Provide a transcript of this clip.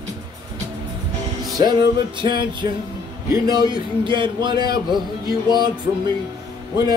Center of attention, you know you can get whatever you want from me. Whenever.